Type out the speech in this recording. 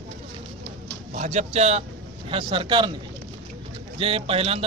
भाजपच्या ह्या सरकारने जे पहिल्यांदा.